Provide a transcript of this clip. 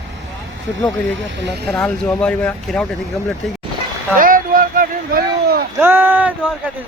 Shoot ન કરીએ કે, પણ અત્યારે હાલ જો અમારી આખી રાવટે થઈ ગઈ, કમ્પ્લીટ થઈ ગઈ. જય દ્વારકાધીશ ભાઈઓ. જય દ્વારકાધીશ.